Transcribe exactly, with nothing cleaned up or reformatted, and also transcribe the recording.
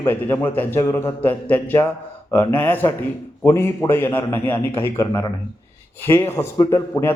आहे, त्याच्यामुळे त्यांच्या विरोधात त्या त्यांच्या न्यायासाठी कोणीही पुढे येणार नाही आणि काही करणार नाही. हे हॉस्पिटल पुण्यात.